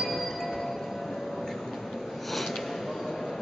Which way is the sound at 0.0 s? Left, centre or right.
Centre.